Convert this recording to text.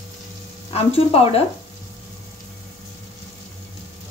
Amchur powder.